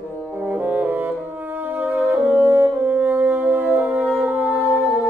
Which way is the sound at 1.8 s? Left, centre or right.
Right.